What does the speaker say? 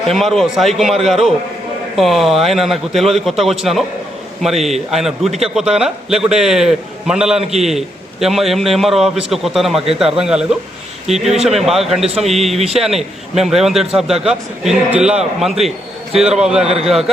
MRO Sai Kumar గారు, ఆయన నాకు తెలియదు, కొత్తగా వచ్చినాను. మరి ఆయన డ్యూటీకే కొత్తగానా లేకుంటే మండలానికి ఎంఆర్ఓ ఆఫీస్కి కొత్తగా మాకైతే అర్థం కాలేదు. ఈ విషయం మేము బాగా ఖండిస్తాం. ఈ విషయాన్ని మేము రేవంత్ రెడ్డి సాబ్ దాకా, జిల్లా మంత్రి శ్రీధర్ బాబు దగ్గర దాకా.